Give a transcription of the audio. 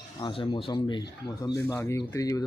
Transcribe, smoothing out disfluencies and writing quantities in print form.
આ છે મોસંબી. મોસંબી માગી ઉતરી ગઈ બધું.